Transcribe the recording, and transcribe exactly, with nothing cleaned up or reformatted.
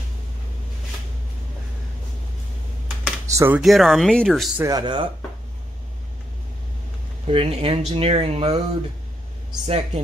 So we get our meter set up, put it in engineering mode, second.